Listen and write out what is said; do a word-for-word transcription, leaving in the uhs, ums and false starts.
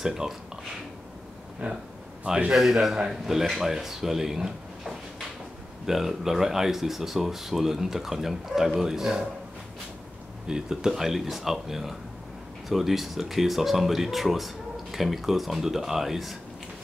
Set of Yeah. eyes. Especially that eye. The left eye is swelling. The, the right eye is also swollen. The conjunctiva is, Yeah. is the third eyelid is out. Yeah. So this is a case of somebody throws chemicals onto the eyes.